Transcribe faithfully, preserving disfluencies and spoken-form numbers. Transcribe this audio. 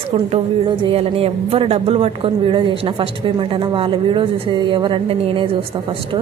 చేసుకుంటూ వీడియో చేయాలని ఎవ్వరు డబ్బులు పట్టుకొని వీడియో చేసిన ఫస్ట్ పేమెంట్ అయినా వాళ్ళ వీడియో చూసే ఎవరంటే నేనే చూస్తా ఫస్ట్.